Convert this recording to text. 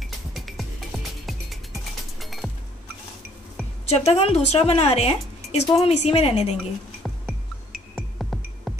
जब तक हम दूसरा बना रहे हैं इसको हम इसी में रहने देंगे।